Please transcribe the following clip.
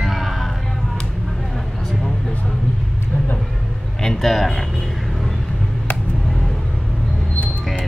Nah, enter. Oke.